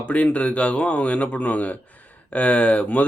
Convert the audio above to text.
அப்படின்றதுக்காகவும் அவங்க என்ன பண்ணுவாங்க?